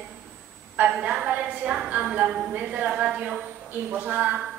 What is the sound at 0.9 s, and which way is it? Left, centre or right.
A woman's voice, centre.